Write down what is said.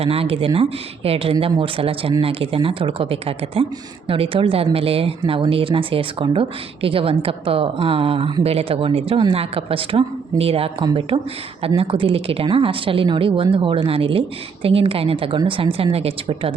ಚೆನ್ನಾಗಿ ಇದನ್ನು 2ರಿಂದ 3 ಸಲ ಚೆನ್ನಾಗಿ ಇದನ್ನು ತೊಳ್ಕೊಬೇಕಾಗತ್ತೆ. ನೋಡಿ, ತೊಳೆದಾದ್ಮೇಲೆ ನಾವು ನೀರನ್ನ ಸೇರಿಸ್ಕೊಂಡು ಈಗ 1 ಕಪ್ ಬೇಳೆ ತೊಗೊಂಡಿದ್ರೆ ಒಂದು 4 ಕಪ್ಪಷ್ಟು ನೀರು ಹಾಕ್ಕೊಂಬಿಟ್ಟು ಅದನ್ನ ಕುದೀಲಿಕ್ಕೆ ಇಡೋಣ. ಅಷ್ಟರಲ್ಲಿ ನೋಡಿ, ಒಂದು ಹೋಳು ನಾನಿಲ್ಲಿ ತೆಂಗಿನಕಾಯಿನ ತಗೊಂಡು ಸಣ್ಣ ಸಣ್ಣದಾಗಿ ಹೆಚ್ಚಿಬಿಟ್ಟು ಅದು.